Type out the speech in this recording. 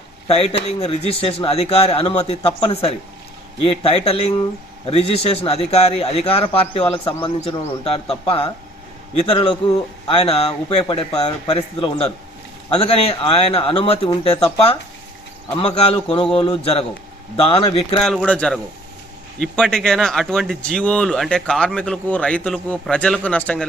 Titling registration అధికారి అనుమతి తప్పనిసరి. ఈ టైటిలింగ్ రిజిస్ట్రేషన్ అధికారి అధికార పార్టీ వాళ్ళకి సంబంధించిన వాడు ఉంటాడు తప్ప ఇతరులకు ఆయన ఉపయోగపడే పరిస్థితిలో ఉండరు. అందుకని ఆయన అనుమతి ఉంటే తప్ప అమ్మకాలు కొనుగోలు జరగవు, దాన విక్రయాలు కూడా జరగవు. ఇప్పటికైనా అటువంటి జీవోలు అంటే కార్మికులకు, రైతులకు, ప్రజలకు నష్టం.